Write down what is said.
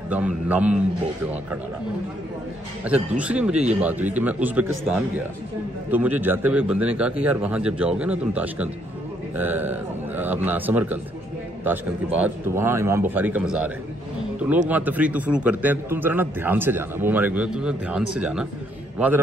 एकदम नम होके वहाँ खड़ा रहा। अच्छा, दूसरी मुझे ये बात हुई कि मैं उज़्बेकिस्तान गया तो मुझे जाते हुए एक बंदे ने कहा कि यार वहाँ जब जाओगे ना तुम ताशकंद, अपना समरकंद, ताशकंद के बाद, तो वहाँ इमाम बुखारी का मज़ार है, तो लोग वहाँ तफरी तुफरू करते हैं, तुम ज़रा ना ध्यान से जाना। वो हमारे, तुम ध्यान से जाना वहाँ ज़रा।